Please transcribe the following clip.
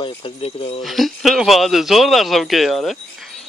बात है, जोरदार सबके यार।